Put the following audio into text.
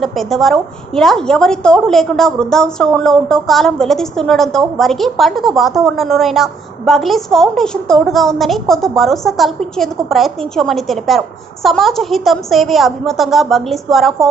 పెద్దవారు ఇలా ఎవరి తోడు లేకుండా వృద్ధాశ్రమంలో ఉంటూ కాలం వెల్లదీస్తుండటంతో వారికి పండుగ వాతావరణంలోనైనా బగ్లీస్ ఫౌండేషన్ తోడుగా ఉందని కొంత భరోసా కల్పించేందుకు ప్రయత్నించామని తెలిపారు. సమాజ హితం సేవే అభిమతంగా బగ్లీస్ ద్వారా.